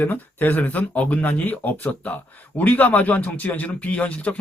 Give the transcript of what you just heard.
대선에선 어긋난 일이 없었다. 우리가 마주한 정치 현실은 비현실적.